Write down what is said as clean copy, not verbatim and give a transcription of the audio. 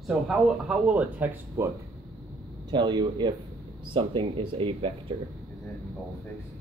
So how will a textbook tell you if something is a vector? Is it in boldface?